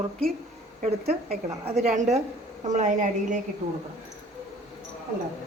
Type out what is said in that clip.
നുറുക്കി എടുത്ത് വെക്കണം. അത് രണ്ട് നമ്മൾ അതിനടിയിലേക്ക് ഇട്ട് കൊടുക്കണം. കണ്ടോ?